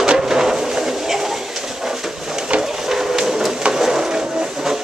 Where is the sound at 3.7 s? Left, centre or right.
Centre.